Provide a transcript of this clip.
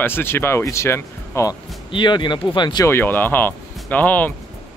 400、750、1000哦，120的部分就有了哈，然后。